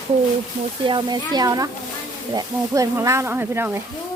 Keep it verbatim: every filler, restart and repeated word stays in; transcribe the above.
ครูหมูเซียวแม่เซียวเนาะ และหมู่เพื่อนของเราเนาะให้พี่น้องเลย